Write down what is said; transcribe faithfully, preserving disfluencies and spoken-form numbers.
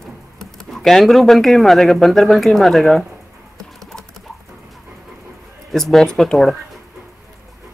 Kangaroo बन के ही मारेगा, बंदर बन के ही मारेगा। इस बॉक्स को तोड़।